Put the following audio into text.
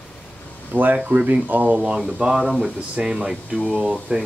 Black ribbing all along the bottom with the same like dual thing.